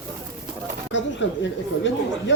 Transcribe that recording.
Кадушка, я.